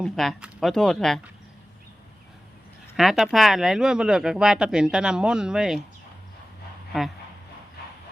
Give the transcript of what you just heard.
ค่ะ ขอโทษค่ะ หาตาพระอะไรรวยบ่เลิกก็ว่าตาเป็นตาน้ำมนต์เว้ย ค่ะ